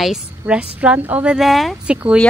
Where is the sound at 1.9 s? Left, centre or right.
Centre.